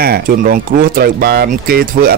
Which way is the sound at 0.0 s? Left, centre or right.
Right.